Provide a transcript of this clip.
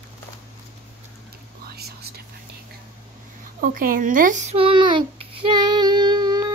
Oh, I saw Stefon Diggs. Okay, and this one I can.